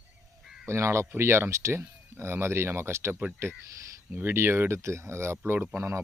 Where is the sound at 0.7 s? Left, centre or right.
Right.